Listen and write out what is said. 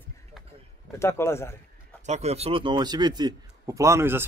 Je tako, Lazare? Tako je, apsolutno, ovo će biti u planu i za.